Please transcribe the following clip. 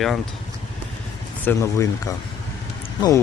Варіант. Це новинка. Ну,